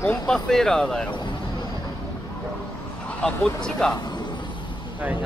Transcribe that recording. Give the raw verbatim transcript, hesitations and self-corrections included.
コンパスエラーだよ。あ、こっちか。はい。